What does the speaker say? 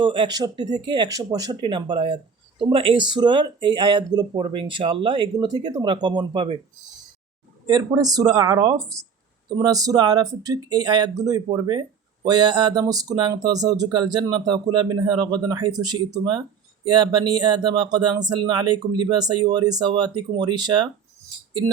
161 থেকে 165 নাম্বার আয়াত। তোমরা এই সূরার এই আয়াতগুলো পড়বে ইনশাআল্লাহ, এগুলো থেকে তোমরা কমন পাবে। এরপরে সূরা আরাফ, তোমরা সূরা আরাফের ঠিক এই আয়াতগুলোই পড়বে। ওয়া আদাম উসকুন আনতা ওয়া যাওজুকাল জান্নাতা ওয়া কুলা মিনহা রাগাদান হাইথু শি'তুমা ইয়া বানি আদামা ক্বাদ আনজালনা আলাইকুম লিবাসা ইউয়ারি সাওয়াতিকুম ওয়া রিশা।